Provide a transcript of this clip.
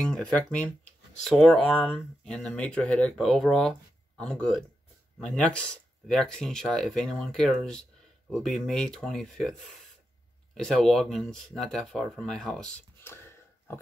Affect me. Sore arm and a major headache, but overall, I'm good. My next vaccine shot, if anyone cares, will be May 25th. It's at Walgreens, not that far from my house.